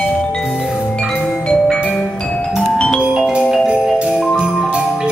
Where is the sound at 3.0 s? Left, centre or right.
Centre.